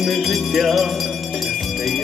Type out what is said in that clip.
Життя.